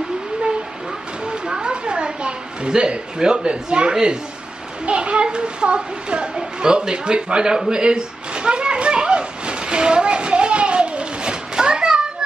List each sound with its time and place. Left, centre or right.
1.2 s a sound: right
3.9 s a man's voice: centre
4.8 s children playing: right